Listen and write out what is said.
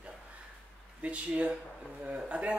Deci, Adrian.